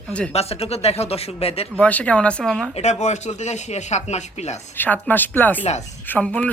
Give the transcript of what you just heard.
বাচ্চাটাকে দেখাও দর্শক ভাইদের। বয়সে কেমন আছে মামা? এটা বয়স চলতে যায় 7 মাস প্লাস। 7 মাস প্লাস। প্লাস। সম্পূর্ণ।